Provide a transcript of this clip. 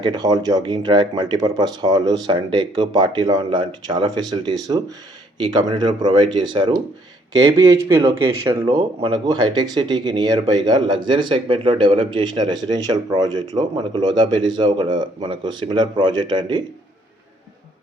Hall, jogging track, multipurpose hall, sun deck, party lawn లాంటి చాలా facilities ఈ కమ్యూనిటీలో ప్రొవైడ్ చేశారు. కేపీహెచ్బీ లొకేషన్లో మనకు హైటెక్ సిటీకి నియర్ బైగా లగ్జరీ సెగ్మెంట్లో డెవలప్ చేసిన రెసిడెన్షియల్ ప్రాజెక్ట్లో మనకు లోదా బెలిజా ఒక మనకు సిమిలర్ ప్రాజెక్ట్ అండి.